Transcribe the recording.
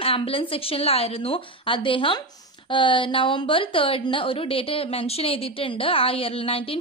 Ambulance സെക്ഷനിലായിരുന്നു അദ്ദേഹം. November 3 ഒരു date mention ചെയ്തിട്ടുണ്ട് ആ ഇയറിൽ. 19.